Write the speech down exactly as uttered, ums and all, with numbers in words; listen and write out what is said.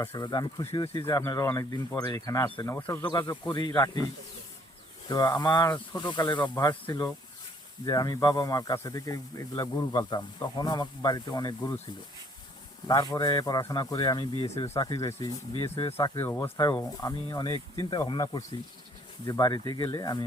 আশীর্বাদ। আমি খুশি হয়েছি যে আপনারা অনেকদিন পরে এখানে আসেন। অবশ্য যোগাযোগ করি রাখি। তো আমার ছোটোকালের অভ্যাস ছিল যে আমি বাবা মার কাছে থেকে এগুলা গরু পালতাম। তখনও আমার বাড়িতে অনেক গরু ছিল। তারপরে পড়াশোনা করে আমি বিএসএফ চাকরি পেয়েছি। বিএসএফ চাকরির অবস্থায়ও আমি অনেক চিন্তা ভাবনা করছি যে বাড়িতে গেলে আমি।